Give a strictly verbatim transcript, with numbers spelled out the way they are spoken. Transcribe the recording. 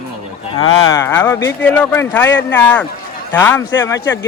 હા, હવે બીપી લોકોને થાય જ ને. આ ધામ છે મચ્છ.